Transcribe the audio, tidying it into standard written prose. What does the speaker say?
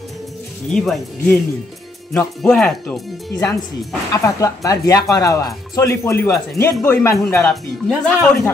কি বাই বিয়ে নি নকবো হে তোক কি জানছি আপাতো একবাৰ বিয়া কৰাৱা চলি পলিও আছে নেটবো ইমান সুন্দৰ আপি চাকৰি।